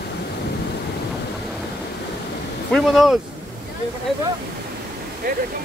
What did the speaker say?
¡Fuímonos!